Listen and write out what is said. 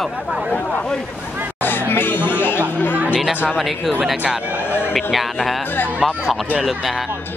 นี่นะครับวันนี้คือบรรยากาศปิดงานนะฮะมอบของที่ระลึกนะฮะ